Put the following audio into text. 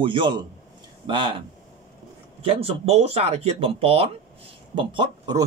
យល់បាទ។ អញ្ចឹងសម្បូរសារជាតិបំប៉នបំផុតរស។